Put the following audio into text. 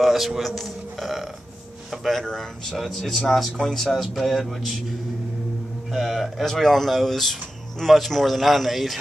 Us with a bedroom, so it's nice queen size bed, which, as we all know, is much more than I need.